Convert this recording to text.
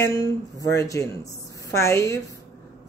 10 virgins, 5.